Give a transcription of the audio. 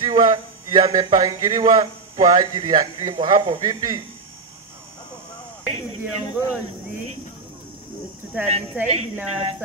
Yamepangiliwa kwa ajili ya kilimo. Hapo vipi? Viongozi tutajitahidi na.